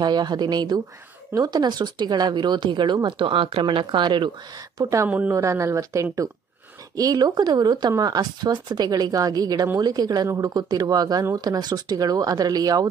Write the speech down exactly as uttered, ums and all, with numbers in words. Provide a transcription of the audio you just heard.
ಅಧ್ಯಾಯ ಹದಿನೈದು, ನೂತನ ಸೃಷ್ಟಿಗಳ ವಿರೋಧಿಗಳು ಮತ್ತು ಆಕ್ರಮಣಕಾರರು, ಪುಟ ಮುನ್ನೂರ ನಲವತ್ತೆಂಟು. ಈ ಲೋಕದವರು ತಮ್ಮ ಅಸ್ವಸ್ಥತೆಗಳಿಗಾಗಿ ಗಿಡಮೂಲಿಕೆಗಳನ್ನು ಹುಡುಕುತ್ತಿರುವಾಗ ನೂತನ ಸೃಷ್ಟಿಗಳು ಅದರಲ್ಲಿ ಯಾವುದೇ.